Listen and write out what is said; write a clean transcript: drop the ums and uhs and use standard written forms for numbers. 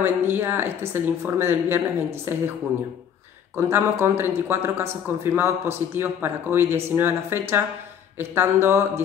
Buen día, este es el informe del viernes 26 de junio. Contamos con 34 casos confirmados positivos para COVID-19 a la fecha, estando